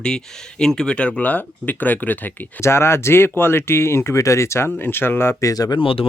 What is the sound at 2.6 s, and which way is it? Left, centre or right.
Speech, left.